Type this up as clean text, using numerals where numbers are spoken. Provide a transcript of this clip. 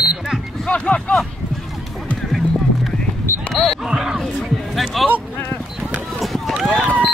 Go, go, go!